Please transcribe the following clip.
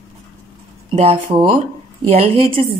Therefore, LHS.